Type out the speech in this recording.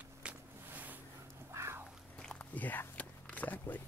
Wow. Yeah, exactly.